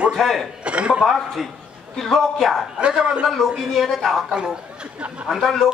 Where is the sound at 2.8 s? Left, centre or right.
Centre.